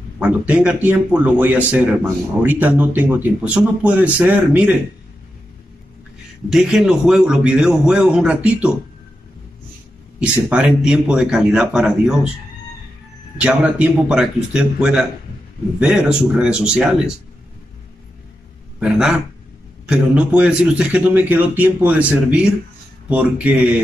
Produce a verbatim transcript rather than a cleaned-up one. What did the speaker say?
Cuando tenga tiempo lo voy a hacer, hermano. Ahorita no tengo tiempo. Eso no puede ser, mire. Dejen los juegos, los videojuegos un ratito y separen tiempo de calidad para Dios. Ya habrá tiempo para que usted pueda ver sus redes sociales, ¿verdad? Pero no puede decir usted que no me quedó tiempo de servir porque